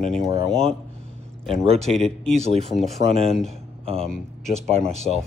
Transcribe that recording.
Anywhere I want and rotate it easily from the front end just by myself.